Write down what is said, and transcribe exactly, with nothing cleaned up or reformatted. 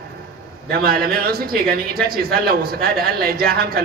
Da malamai an suke ganin ita ce sallar wusuɗa da Allah ya ja hankali.